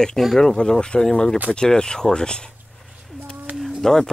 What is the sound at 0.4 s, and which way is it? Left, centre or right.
Speech, centre.